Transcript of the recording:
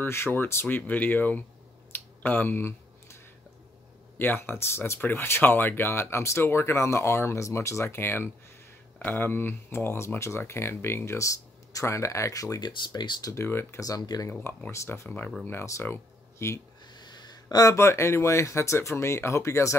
Short, sweet video. Yeah, that's pretty much all I got. I'm still working on the arm as much as I can. Well, as much as I can, being just trying to actually get space to do it, because I'm getting a lot more stuff in my room now, so heat. But anyway, that's it for me. I hope you guys have